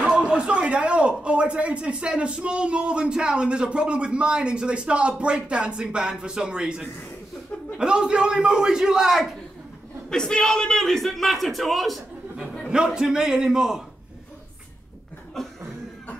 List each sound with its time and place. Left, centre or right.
0.0 s speech: centre
10.0 s a man's voice: centre
12.6 s speech: centre
15.4 s cough: centre